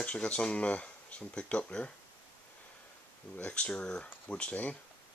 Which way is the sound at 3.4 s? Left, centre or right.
Left.